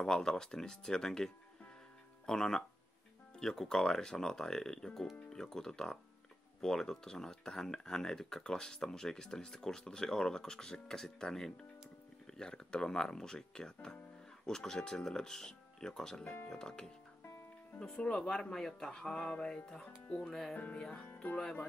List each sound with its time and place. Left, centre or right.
0.0 s speech: centre
18.4 s speech: centre